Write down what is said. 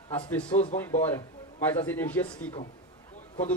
As pessoas vão embora, mas as energias ficam. Quando